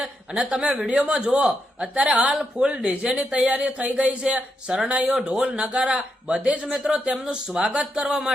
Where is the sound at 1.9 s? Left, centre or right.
Right.